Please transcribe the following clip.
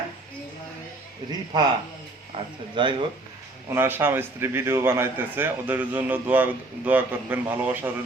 রিফা। আচ্ছা, যাই হোক, ওনার স্বামী স্ত্রী ভিডিও বানাইতেছে, ওদের জন্য দোয়া দোয়া করবেন, ভালোবাসা।